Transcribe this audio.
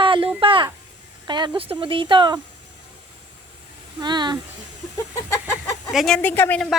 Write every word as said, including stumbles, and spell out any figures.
Lupa. Kaya gusto mo dito. Ah. Ganyan din kami ng